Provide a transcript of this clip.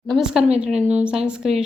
नमस्कार मैत्रिणींनो, सायन्स.